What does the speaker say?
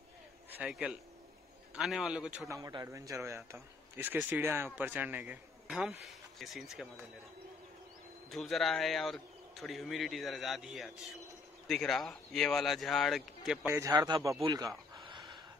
Cycle आने वालों को छोटा मोटा एडवेंचर हो जाता। इसके सीढ़ियाँ हैं ऊपर चढ़ने के। हम ये सीन्स के मज़े ले रहे हैं। धूप ज़रा है और थोड़ी ह्यूमिडिटी ज़रा ज़्यादा ही है आज। दिख रहा ये वाला झाड़ के, ये झाड़ था बबूल का।